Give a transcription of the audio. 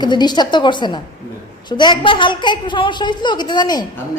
কিন্তু ডিস্টার্ব তো করছে না, শুধু একবার হালকা একটু সমস্যা হয়েছিল, কিন্তু জানি।